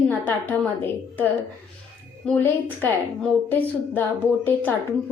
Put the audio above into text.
ना ताटामध्ये, तर मुलेच काय मोठेसुद्धा बोटे चाटून.